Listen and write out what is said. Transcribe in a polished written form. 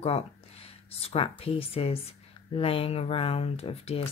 Got scrap pieces laying around of deer.